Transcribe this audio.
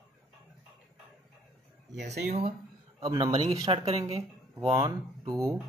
ये ऐसे ही होगा। अब नंबरिंग स्टार्ट करेंगे, 1 2।